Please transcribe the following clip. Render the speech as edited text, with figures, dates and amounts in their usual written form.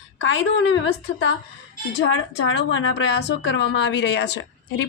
કાયદો અને વ્યવસ્થા જાળવવાના પ્રયાસો કરવામાં આવી રહ્યા છે.